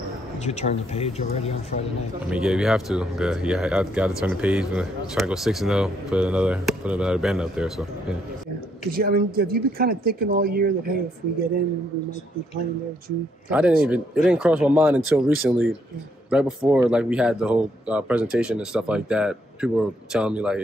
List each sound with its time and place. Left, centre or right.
0.5 s speech: left
2.2 s speech: centre
8.9 s speech: right
13.5 s speech: centre